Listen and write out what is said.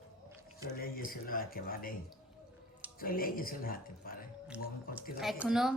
চলে গেছিল, একেবারেই চলে গেছিল হাতে পারে বম করতে করতে। এখনো।